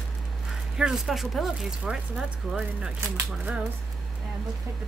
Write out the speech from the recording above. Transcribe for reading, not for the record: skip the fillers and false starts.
Here's a special pillowcase for it, so that's cool. I didn't know it came with one of those. And let's take the